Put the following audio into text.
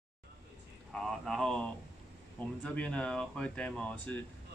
好，然后我们这边呢会 demo 是。